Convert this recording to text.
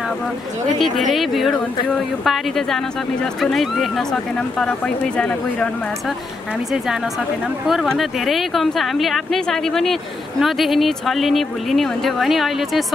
अब यति धेरै भिड हुन्थ्यो, यो पारी त जान सक्ने जस्तो नै देख्न सकेनौँ, तर कोही कोहीजना गइरहनु भएको छ, हामी चाहिँ जान सकेनौँ। पोहोरभन्दा धेरै कम छ। हामीले आफ्नै साथी पनि नदेख्ने, छल्लिने, भुलिने हुन्थ्यो भने अहिले चाहिँ।